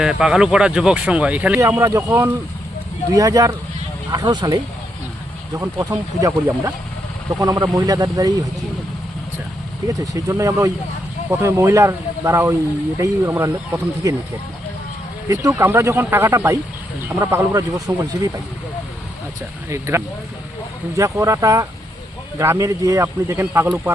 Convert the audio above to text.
পাগালুপাড়া যুবক সংঘ এখানে আমরা যখন 2018 সালে যখন প্রথম পূজা করি আমরা, তখন আমরা মহিলাদের দ্বারাই হয়েছি। আচ্ছা। ঠিক আছে, সেই জন্যই আমরা ওই প্রথমে মহিলার দ্বারা ওই এটাই আমরা প্রথম থেকে নিচ্ছি আর কি। কিন্তু আমরা যখন টাকাটা পাই, আমরা পাগালুপাড়া যুবক সংঘ হিসেবেই পাই। আচ্ছা, এই গ্রাম পূজা করাটা গ্রামের যে আপনি দেখেন পাগালুপাড়া।